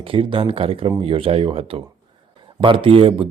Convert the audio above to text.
ખીરદાન કાર્યક્રમ યોજાયો હતો. ભારતીય.